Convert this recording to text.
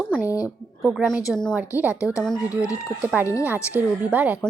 মানে প্রোগ্রামের জন্য আর কি। রাতেও তেমন ভিডিও এডিট করতে পারিনি। আজকে রবিবার, এখন।